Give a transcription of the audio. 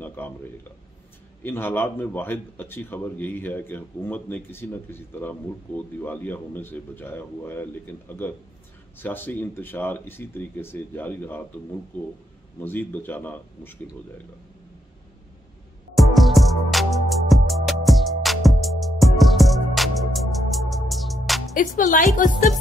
नाकाम रहेगा। इन हालात में वाहिद अच्छी खबर यही है कि हुकूमत ने किसी न किसी तरह मुल्क को दिवालिया होने से बचाया हुआ है, लेकिन अगर सियासी इंतशार इसी तरीके से जारी रहा तो मुल्क को मज़ीद बचाना मुश्किल हो जाएगा। इस पर लाइक और।